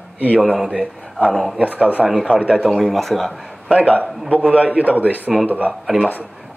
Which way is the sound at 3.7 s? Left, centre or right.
Right.